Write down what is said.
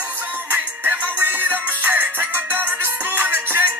On me and my weed, I'ma share it. Take my daughter to school in a jet.